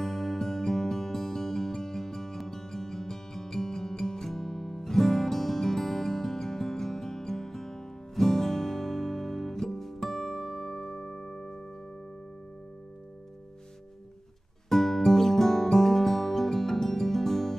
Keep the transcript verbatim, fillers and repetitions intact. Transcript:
(no speech)